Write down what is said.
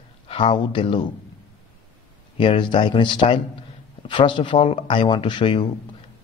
how they look. Here is the icon style. First of all, I want to show you.